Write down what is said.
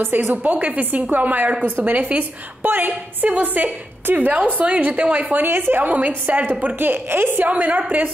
Vocês, o Poco F5 é o maior custo-benefício, porém, se você tiver um sonho de ter um iPhone, esse é o momento certo, porque esse é o menor preço.